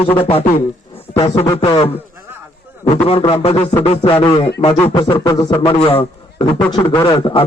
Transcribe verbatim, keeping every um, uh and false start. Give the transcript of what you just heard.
सुद्धा पाटील, त्यासोबत अ, विद्यमान ग्रामपंचायत सदस्य आणि माजी उपसरपंच सन्माननीय दीपक शेठ गरज.